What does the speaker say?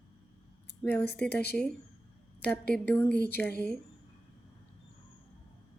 व्यवस्थित अशी टापटीप धुवून घ्यायची आहे.